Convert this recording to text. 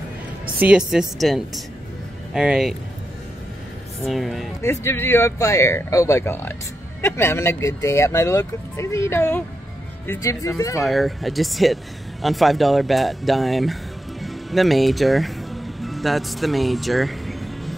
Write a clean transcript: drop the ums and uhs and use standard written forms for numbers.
See assistant. All right. All right. This gypsy on fire. Oh my God. I'm having a good day at my local casino. This gypsy's on fire. I just hit on $5 bet dime. The major. That's the major.